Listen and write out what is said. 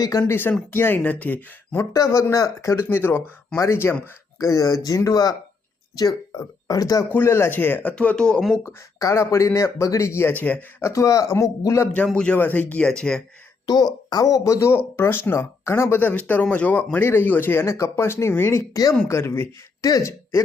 Condition ક્યાંય નથી. મોટાભાગના ખેડૂત મિત્રો મારી જેમ ઝીંડવા જે અડધા ખુલેલા છે અથવા તો અમુક કાળા પડીને બગડી ગયા છે અથવા અમુક ગુલાબજાંબુ જેવા થઈ ગયા છે. તો આવો બધો પ્રશ્ન ઘણા બધા વિસ્તારોમાં જોવા મળી રહ્યો છે અને કપાસની વીણી કેમ કરવી તે જ એક.